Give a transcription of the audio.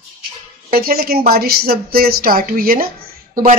थे, लेकिन बारिश सबसे स्टार्ट हुई है ना दोबारा।